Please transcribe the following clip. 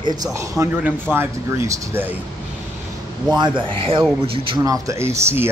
It's 105 degrees today. Why the hell would you turn off the AC?